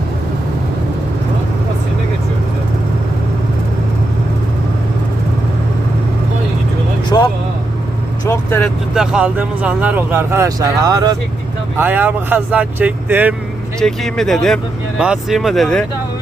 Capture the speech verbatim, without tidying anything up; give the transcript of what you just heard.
Şu an burada silme geçiyor bize. Bu da iyi gidiyor lan. Çok- Ha. Çok tereddütte kaldığımız anlar oldu arkadaşlar. Harun Çektik tabii. ayağımı gazdan çektim. Çekeyim mi dedim. Bastım yere. Basayım mı dedi. Bir daha.